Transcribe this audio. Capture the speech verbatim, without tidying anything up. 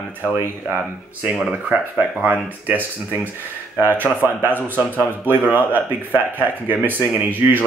The telly, um, seeing what other crap's back behind desks and things. Uh, trying to find Basil sometimes, believe it or not, that big fat cat can go missing, and he's usually